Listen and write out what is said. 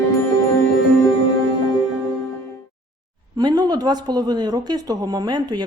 Минуло 2,5 роки з того моменту, як